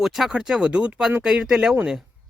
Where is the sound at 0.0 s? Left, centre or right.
Centre.